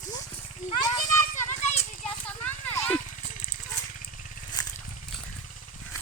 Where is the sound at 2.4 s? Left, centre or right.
Centre.